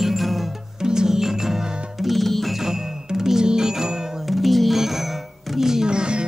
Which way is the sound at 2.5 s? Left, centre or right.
Centre.